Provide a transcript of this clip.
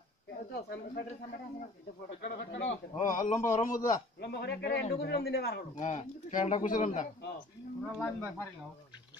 ও, লম্বা করো মধুদা। লম্বা করে একেবারে এন্ডো কুচলাম দিনে বার করো। হ্যাঁ, কেনটা কুচলাম দা।